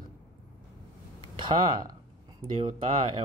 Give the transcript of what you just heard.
ถ้าเดลต้า